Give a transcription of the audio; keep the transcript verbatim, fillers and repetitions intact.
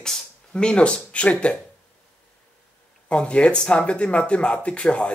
Minus Schritte. Und jetzt haben wir die Mathematik für heute.